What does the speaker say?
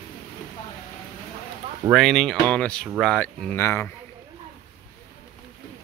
Raining on us right now.